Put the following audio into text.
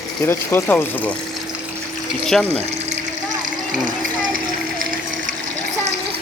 Hira, çikolata havuzu bu. İçecek mi? Hı.